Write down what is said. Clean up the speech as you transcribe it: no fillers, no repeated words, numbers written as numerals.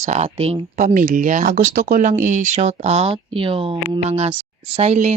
Sa ating pamilya. Gusto ko lang i-shout out yung mga silent.